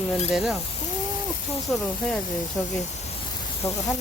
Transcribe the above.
데는 꼭 청소를 해야지. 저거 하나.